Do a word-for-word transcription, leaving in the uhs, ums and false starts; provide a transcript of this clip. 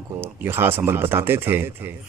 ये ख़ास अमल बताते थे।